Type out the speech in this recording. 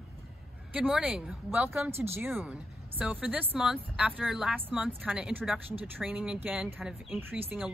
Good morning, welcome to June. So for this month, after last month's kind of introduction to training again, kind of increasing a